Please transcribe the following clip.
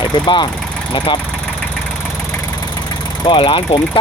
ไปบ้างนะครับ ก็ร้านผม